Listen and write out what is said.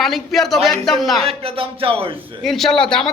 Running pair, তবে একদম না। একটা দাম চাওয়া হয়েছে। ইনশাল্লাহ দাম।